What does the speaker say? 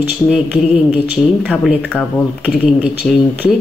Ичине киргенге чейин, таблетка болуп киргенге чейинки.